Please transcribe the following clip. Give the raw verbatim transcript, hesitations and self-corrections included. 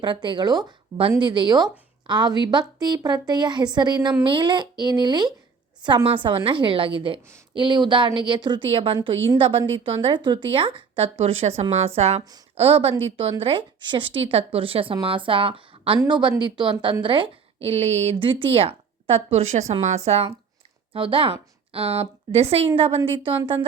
ಪ್ರತ್ಯಯಗಳು ಬಂದಿದೆಯೋ ಆ ವಿಭಕ್ತಿ ಪ್ರತ್ಯಯ ಹೆಸರಿನ ಮೇಲೆ ಏನಿಲ್ಲಿ ಸಮಾಸವನ್ನು ಹೇಳಲಾಗಿದೆ. ಇಲ್ಲಿ ಉದಾಹರಣೆಗೆ ತೃತೀಯ ಬಂತು, ಇಂದ ಬಂದಿತ್ತು ಅಂದರೆ ತೃತೀಯ ತತ್ಪುರುಷ ಸಮಾಸ, ಅ ಬಂದಿತ್ತು ಅಂದರೆ ಷಷ್ಠಿ ತತ್ಪುರುಷ ಸಮಾಸ, ಅನ್ನು ಬಂದಿತ್ತು ಅಂತಂದರೆ ಇಲ್ಲಿ ದ್ವಿತೀಯ ತತ್ಪುರುಷ ಸಮಾಸ, ಹೌದಾ? ದೆಸೆಯಿಂದ ಬಂದಿತ್ತು ಅಂತಂದರೆ.